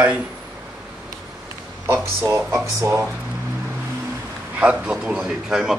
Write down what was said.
هاي أقصى أقصى حد لطولها هيك، هاي ما.